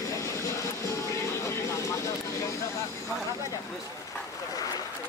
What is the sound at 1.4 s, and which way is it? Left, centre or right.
Vehicle, left.